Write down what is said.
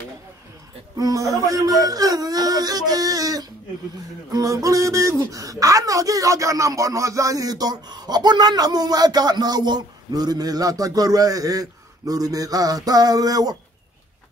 Anọghị ọga na mgbọ n'ọzọ anyị ịtọ ọbụna nna m nwee ka na-awọ n'orumila tagoro ehe n'orumila tarewo.